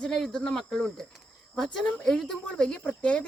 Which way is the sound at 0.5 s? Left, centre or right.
Centre.